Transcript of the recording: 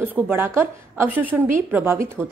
उसको बढ़ाकर अवशोषण भी प्रभावित होता।